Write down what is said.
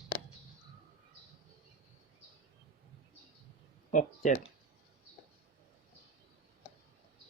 67